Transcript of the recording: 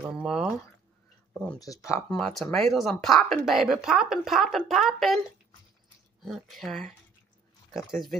A little more. Oh, I'm just popping my tomatoes. I'm popping, baby. Popping, popping, popping. Okay. Got this video.